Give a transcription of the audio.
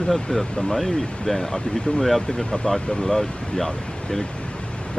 එකක් තමයි දැන් අපි හිතමු එයාත් එක්ක කතා කරලා යාළුවා කෙනෙක්.